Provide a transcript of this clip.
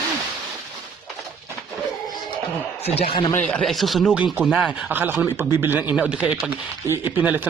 Sadya ka naman, ay susunugin ko na. Akala ko naman ipagbibili ng ina o di kaya ipinalit.